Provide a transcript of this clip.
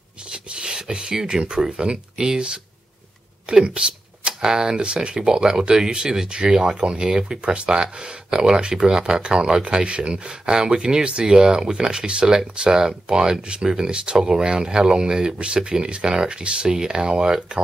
A huge improvement is Glympse. And essentially what that will do, you see the G icon here. If we press that, that will actually bring up our current location, and we can use the we can actually select by just moving this toggle around how long the recipient is going to actually see our